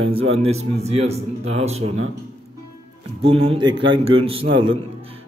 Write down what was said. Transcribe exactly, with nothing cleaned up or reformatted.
Ve anne isminizi yazın. Daha sonra bunun ekran görüntüsünü alın.